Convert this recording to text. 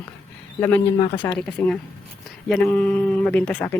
Laman yun, mga kasari, kasi nga yan ang mabenta sa akin.